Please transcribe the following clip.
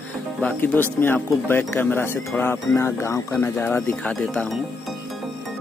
बाकी दोस्त मैं आपको बैक कैमरा से थोड़ा अपना गांव का नज़ारा दिखा देता हूँ।